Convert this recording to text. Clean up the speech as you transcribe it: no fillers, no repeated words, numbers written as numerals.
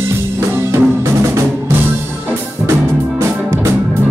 (no speech)